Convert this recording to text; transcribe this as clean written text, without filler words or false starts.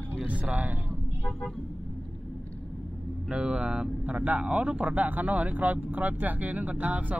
វាស្រែនៅប្រដាក់អូនោះប្រដាក់ខាងនោះនេះក្រោយផ្ទះគេហ្នឹងគាត់ថា។